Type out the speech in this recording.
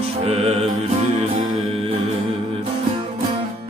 Çevrilir.